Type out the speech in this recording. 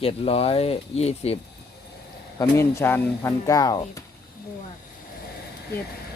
720ขมิ้นชัน1,900 บวก 7